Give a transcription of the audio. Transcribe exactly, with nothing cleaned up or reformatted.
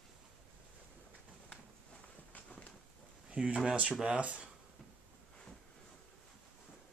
Huge master bath.